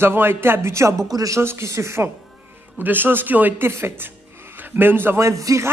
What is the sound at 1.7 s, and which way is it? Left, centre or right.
Speech, right.